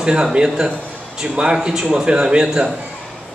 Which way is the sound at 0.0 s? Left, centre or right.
Right.